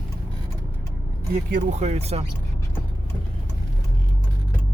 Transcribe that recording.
Які рухаються.